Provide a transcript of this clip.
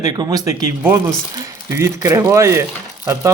Комусь такий бонус відкриває, а там.